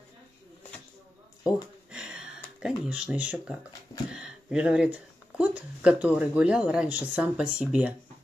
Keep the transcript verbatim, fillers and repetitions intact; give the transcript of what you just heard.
О, конечно, еще как. Говорит, кот, который гулял раньше сам по себе.